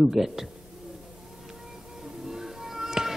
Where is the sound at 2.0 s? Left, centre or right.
Centre.